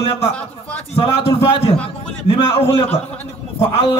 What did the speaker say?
Salatul Fatiha lima ughliqa ko Allah.